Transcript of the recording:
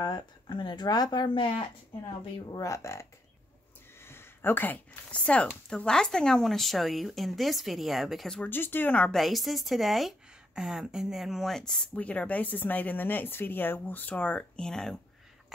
I'm going to dry up our mat and I'll be right back. Okay, so the last thing I want to show you in this video, because we're just doing our bases today, and then once we get our bases made in the next video, we'll start, you know,